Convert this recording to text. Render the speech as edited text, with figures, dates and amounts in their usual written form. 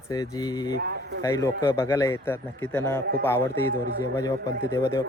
जी काही लोक बघायला येतात, नक्की त्यांना खूप आवडते ही जोडी. जेव्हा जेव्हा पलते तेव्हा तेव्हा.